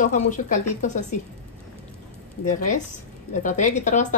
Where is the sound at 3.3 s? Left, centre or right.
Left.